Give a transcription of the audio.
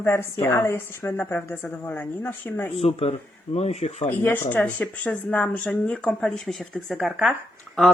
Wersję, ale jesteśmy naprawdę zadowoleni. Nosimy i Super. No i się chwali. Jeszcze naprawdę się przyznam, że nie kąpaliśmy się w tych zegarkach. A.